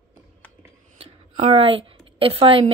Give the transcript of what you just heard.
Alright, if I